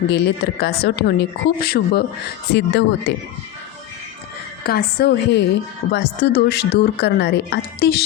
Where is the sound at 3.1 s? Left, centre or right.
Left.